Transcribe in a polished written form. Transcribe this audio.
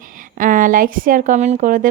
Like, share, comment করে দেবে।